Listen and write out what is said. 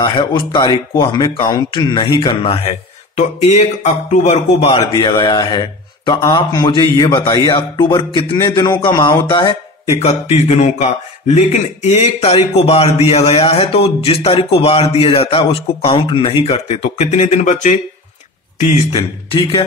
है उस तारीख को हमें काउंट नहीं करना है। तो 1 अक्टूबर को बार दिया गया है। तो आप मुझे ये बताइए अक्टूबर कितने दिनों का माह होता है? 31 दिनों का। लेकिन 1 तारीख को बार दिया गया है तो जिस तारीख को बार दिया जाता है उसको काउंट नहीं करते। तो कितने दिन बचे? 30 दिन, ठीक है।